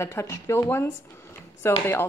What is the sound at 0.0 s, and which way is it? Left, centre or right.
A woman's voice, left.